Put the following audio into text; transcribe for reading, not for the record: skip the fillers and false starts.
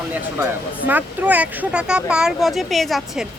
100 টাকা। মাত্র 100 টাকা পার গজে পেয়ে যাচ্ছেন।